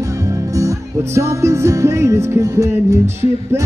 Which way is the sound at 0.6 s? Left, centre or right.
Right.